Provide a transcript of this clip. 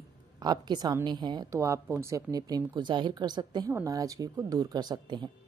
आपके सामने है तो आप उनसे अपने प्रेम को जाहिर कर सकते हैं और नाराज़गी को दूर कर सकते हैं।